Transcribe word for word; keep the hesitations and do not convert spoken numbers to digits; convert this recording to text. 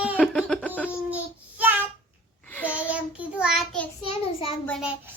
શાક. તે એમ કીધું, આ તે શેનું શાક બનાય?